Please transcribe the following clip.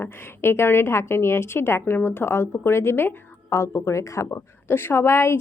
এই কারণে ঢাকনা নিয়ে আসছি। ঢাকনার মধ্যে অল্প করে দিবে, অল্প করে খাবো। তো সবাই।